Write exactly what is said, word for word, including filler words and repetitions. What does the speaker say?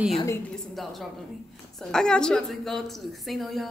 I need to get some dollars dropped on me. So we I got you. about to go to the casino, y'all.